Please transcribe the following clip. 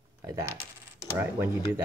Like that, right? When you do that.